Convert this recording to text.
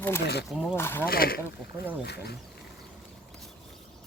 분들도 구멍을 하나도 안 뚫고 그냥 냈더니.